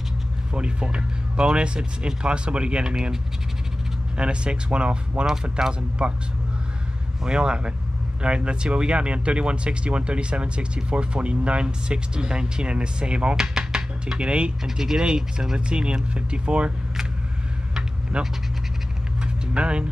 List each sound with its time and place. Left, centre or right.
0.5 s speech: centre
4.2 s speech: right
5.2 s speech: centre
7.2 s speech: centre
14.6 s speech: centre
18.2 s speech: centre
19.5 s speech: right